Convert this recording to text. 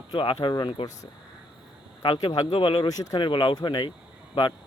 18 run করছে। কালকে ভাগ্য ভালো রশিদ খানের বল আউট হয় নাই, বাট।